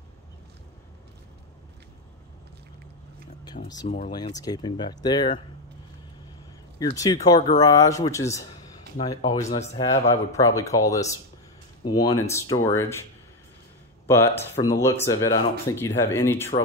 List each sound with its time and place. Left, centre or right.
3.6 s speech: left
4.4 s speech: centre
6.8 s speech: centre
14.0 s speech: centre